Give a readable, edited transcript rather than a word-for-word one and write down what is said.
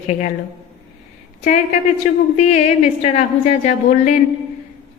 গেল। চায়ের কাপে চুমুক দিয়ে মিস্টার আহুজা যা বললেন।